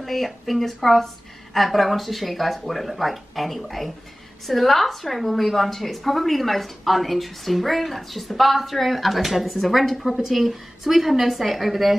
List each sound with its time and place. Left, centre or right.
0.0 s a woman's voice: centre